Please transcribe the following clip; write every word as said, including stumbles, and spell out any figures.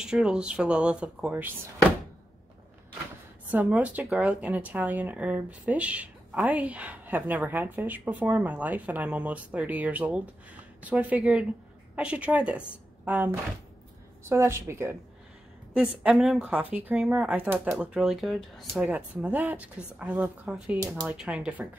Strudels for Lilith, of course. Some roasted garlic and Italian herb fish. I have never had fish before in my life, and I'm almost thirty years old, so I figured I should try this. Um, so that should be good. This M and M coffee creamer, I thought that looked really good, so I got some of that because I love coffee and I like trying different